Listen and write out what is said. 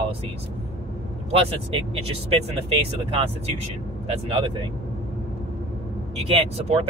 Policies. Plus, it just spits in the face of the Constitution. That's another thing. You can't support the